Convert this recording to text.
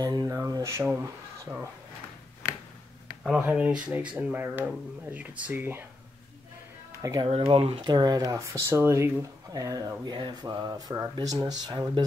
And I'm going to show them. So I don't have any snakes in my room, as you can see. I got rid of them. They're at a facility we have for our business, family business.